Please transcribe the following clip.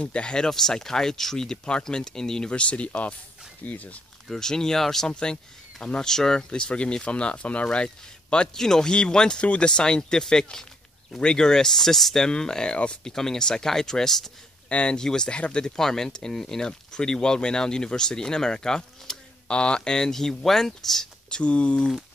The head of psychiatry department in the University of Jesus, Virginia or something. I'm not sure. Please forgive me if I'm not right. But you know, he went through the scientific rigorous system of becoming a psychiatrist, and he was the head of the department in a pretty well-renowned university in America. And he went to